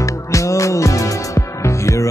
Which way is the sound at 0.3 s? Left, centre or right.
Left.